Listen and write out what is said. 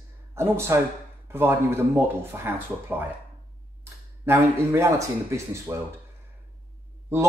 and also providing you with a model for how to apply it. Now, in reality, in the business world,